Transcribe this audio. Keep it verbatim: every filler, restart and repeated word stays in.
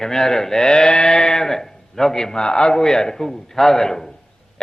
ခင်ဗျားတို့လည်းတဲ့လောကီမှာအားကိုးရာတစ်ခုခုထားသလို။